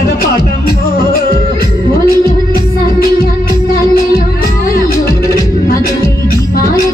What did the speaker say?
పాటమ్మో. పగలే దీపాల.